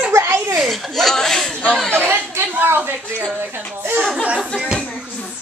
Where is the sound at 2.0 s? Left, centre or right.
Right.